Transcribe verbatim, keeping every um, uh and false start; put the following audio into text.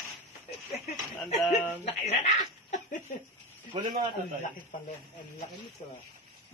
Andam. Nakaisa na! Kunin mo nga ito, Toy. Ang laki pala. Ang laki nito ah.